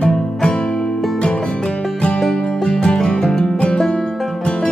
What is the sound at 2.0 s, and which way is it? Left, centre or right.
Music, left.